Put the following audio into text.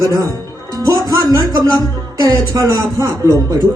ก็ได้ เพราะท่านนั้นกำลังแก่ชราภาพลงไปทุก